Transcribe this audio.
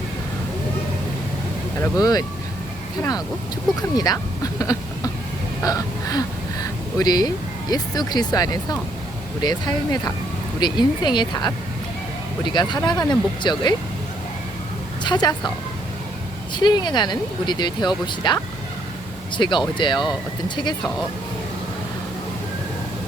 여러분, 사랑하고 축복합니다. 우리 예수 그리스도 안에서 우리의 삶의 답, 우리 인생의 답, 우리가 살아가는 목적을 찾아서 실행해가는 우리들 되어봅시다. 제가 어제요, 어떤 책에서